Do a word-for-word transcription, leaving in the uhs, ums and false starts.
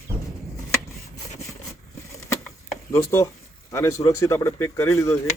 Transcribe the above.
દોસ્તો, આને સુરક્ષિત આપણે પેક કરી લીધો છે.